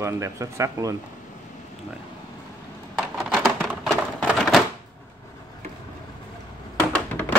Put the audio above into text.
Còn đẹp xuất sắc luôn. Đấy.